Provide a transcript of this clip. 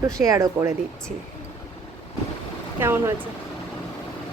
একটু শেয়ারও করে দিচ্ছি। কেমন হয়েছে?